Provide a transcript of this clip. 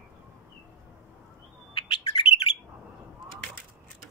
(no speech)